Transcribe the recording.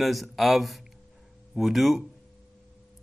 Of wudu.